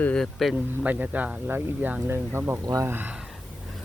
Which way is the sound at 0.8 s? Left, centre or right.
Right.